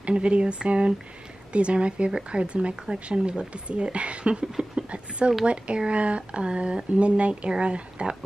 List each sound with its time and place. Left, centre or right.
0.0 s speech: right